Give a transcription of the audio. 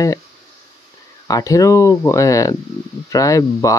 18, প্রায়।